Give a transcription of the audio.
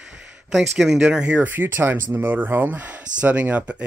Thanksgiving dinner here a few times in the motorhome, setting up